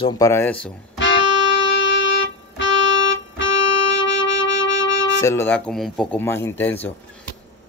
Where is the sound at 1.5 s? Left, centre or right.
Left.